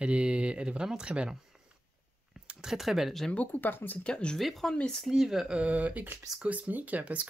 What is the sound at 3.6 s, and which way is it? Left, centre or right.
Speech, left.